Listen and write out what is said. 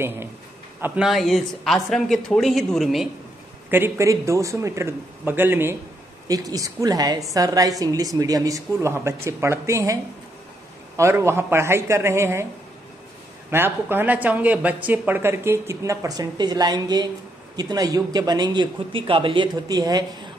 हैं। अपना इस आश्रम के थोड़ी ही दूर में, करीब करीब 200 मीटर बगल में एक स्कूल है, sunrise English medium school. वहाँ बच्चे पढ़ते हैं और वहाँ पढ़ाई कर रहे हैं। मैं आपको कहना चाहूँगा, बच्चे पढ़ करके कितना परसेंटेज लाएंगे, कितना योग्य बनेंगे, खुद की काबिलियत होती है।